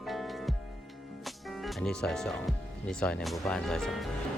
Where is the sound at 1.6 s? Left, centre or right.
Centre.